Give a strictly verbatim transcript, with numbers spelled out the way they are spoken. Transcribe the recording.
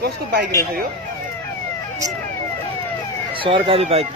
कस्तो बाइक रहेछ यो? सरकारी बाइक।